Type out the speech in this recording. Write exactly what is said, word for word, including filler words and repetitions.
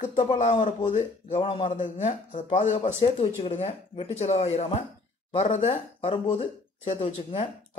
தப்பாக லாபம் வரப்போகுது, கவனமாக இருந்துக்குங்க. அதை பாதுகாப்பாக சேர்த்து வச்சுக்கிடுங்க. வெட்டு செலவாயிராமல் வர்றதை வரும்போது சேர்த்து வச்சுக்கோங்க.